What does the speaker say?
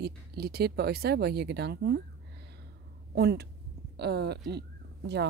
Realität bei euch selber hier Gedanken. Und ja.